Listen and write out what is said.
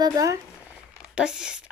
Da das ist.